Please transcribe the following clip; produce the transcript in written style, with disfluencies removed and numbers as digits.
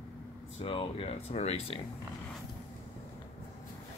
So yeah, some erasing.